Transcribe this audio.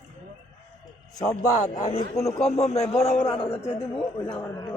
সব বাদ, আমি কোনো কম কম নাই, বরাবর 8,000 টাকা দেবো, ওইলে আমার।